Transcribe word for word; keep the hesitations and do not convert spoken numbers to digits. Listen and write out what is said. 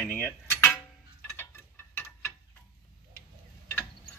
It.